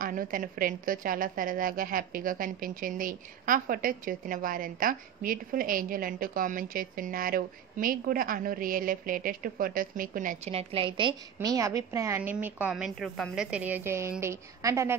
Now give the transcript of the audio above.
అను తన ఫ్రెండ్స్తో చాలా సరదాగా హ్యాపీగా కనిపించింది. ఆ ఫొటోస్ చూసిన వారంతా బ్యూటిఫుల్ ఏంజల్ అంటూ కామెంట్ చేస్తున్నారు. మీకు కూడా Anu real life latest photos మీకు నచ్చినట్లయితే మీ అభిప్రాయాన్ని మీ కామెంట్ రూపంలో తెలియజేయండి. అండ్ అలాగే.